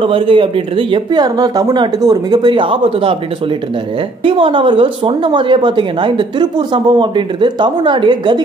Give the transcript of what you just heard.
வருகை அப்படின்றது எப்பயா இருந்தாலும் தமிழ்நாட்டுக்கு ஒரு மிகப்பெரிய ஆபத்து தான் அப்படின்னு சொல்லிட்டு இருந்தாரு. சீமான் அவர்கள் சொன்ன மாதிரியே பாத்தீங்கன்னா இந்த திருப்பூர் சம்பவம் அப்படின்றது தமிழ்நாடே கதி